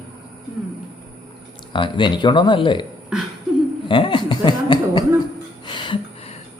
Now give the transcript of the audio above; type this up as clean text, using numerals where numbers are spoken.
ആ, ഇത് എനിക്കുണ്ടോന്നല്ലേ? ഏ? ചോറിന്.